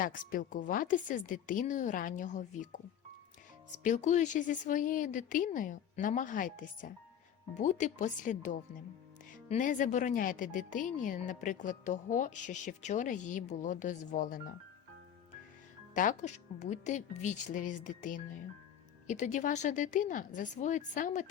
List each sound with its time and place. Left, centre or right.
0.0 s a woman's voice: left
3.8 s a woman's voice: left
16.0 s a woman's voice: left